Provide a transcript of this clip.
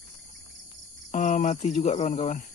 Mati juga kawan-kawan.